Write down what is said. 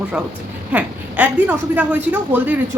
হচ্ছে। হ্যাঁ, একদিন অসুবিধা হয়েছিল হলদির।